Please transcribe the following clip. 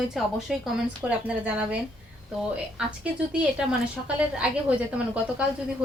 হয়েছে অবশ্যই কমেন্টস করে আপনারা জানাবেন। তো আজকে যদি এটা মানে সকালের আগে হয়ে যেত, মানে গতকাল যদি।